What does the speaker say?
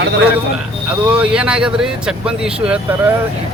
ಅದು ಏನಾಗ್ಯದ್ರಿ, ಚೆಕ್ ಬಂದಿ ಇಶ್ಯೂ ಹೇಳ್ತಾರೆ.